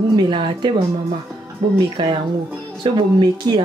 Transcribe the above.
Ewumelaka te bamama, bomeka yango. So bomeki.